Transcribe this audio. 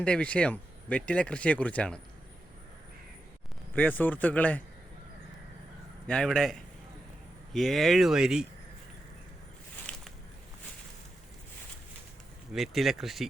എന്റെ വിഷയം വെറ്റില കൃഷിയെക്കുറിച്ചാണ്. പ്രിയ സുഹൃത്തുക്കളെ, ഞാനിവിടെ 7 വരി വെറ്റില കൃഷി.